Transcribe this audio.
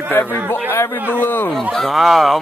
Every balloon. Ah.